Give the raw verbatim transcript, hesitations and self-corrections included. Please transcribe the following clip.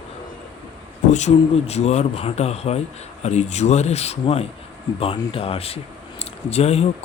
প্রচণ্ড জোয়ার ভাটা হয়, আর এই জোয়ারের সময় বানটা আসে। যাই হোক।